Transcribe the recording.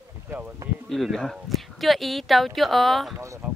Ib lwm li. 91692.